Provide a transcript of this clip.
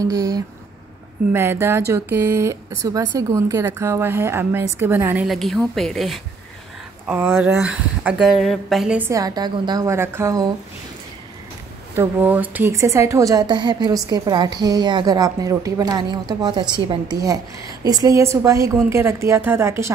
मैदा जो कि सुबह से गूंद के रखा हुआ है, अब मैं इसके बनाने लगी हूँ पेड़े। और अगर पहले से आटा गूंदा हुआ रखा हो तो वो ठीक से सेट हो जाता है, फिर उसके पराठे या अगर आपने रोटी बनानी हो तो बहुत अच्छी बनती है। इसलिए ये सुबह ही गूंद के रख दिया था ताकि।